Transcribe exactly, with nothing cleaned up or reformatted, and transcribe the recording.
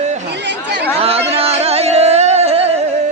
Adinarayana.